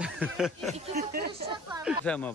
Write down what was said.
İkisi kırışacaklar. Efendim.